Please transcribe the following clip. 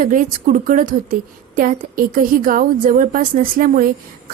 सगळेच कुडकुडत होते. त्यात एकही गाव जवळपास नसल्यामुळे.